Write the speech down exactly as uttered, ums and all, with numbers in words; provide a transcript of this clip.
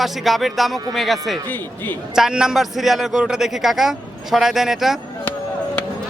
পাশাপাশি গাভীর দামও কমে গেছে। জি জি। চার নাম্বার সিরিয়ালের গরুটা দেখি কাকা, সরাই দেন এটা।